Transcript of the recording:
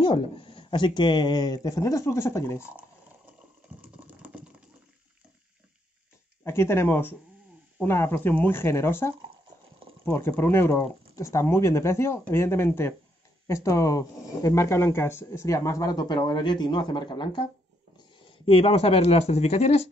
Así que defended los productos españoles. Aquí tenemos una porción muy generosa, porque por 1 euro está muy bien de precio. Evidentemente, esto en marca blanca sería más barato, pero Energetic no hace marca blanca. Y vamos a ver las especificaciones.